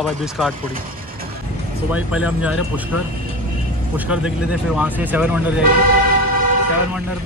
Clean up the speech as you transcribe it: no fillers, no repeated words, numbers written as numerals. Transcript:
भाई 20 का 8 पूड़ी। तो भाई पहले हम जा रहे हैं पुष्कर, पुष्कर देख लेते हैं, फिर वहाँ से सेवन वंडर जाएंगे। Seven wonder.